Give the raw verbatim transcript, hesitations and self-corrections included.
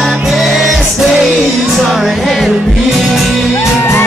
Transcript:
Best days are ahead of me.